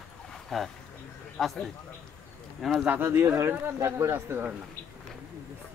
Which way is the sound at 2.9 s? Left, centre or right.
Right.